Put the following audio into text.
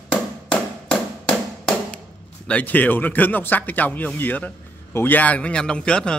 Để chiều nó cứng ốc sắt ở trong chứ không gì hết á. Phụ gia thì nó nhanh đông kết hơn.